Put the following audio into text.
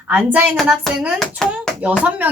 앉아있는 학생은 총 6명.